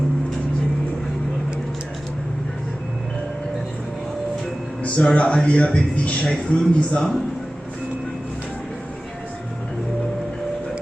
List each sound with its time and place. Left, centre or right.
4.8 s speech: left
6.5 s speech: centre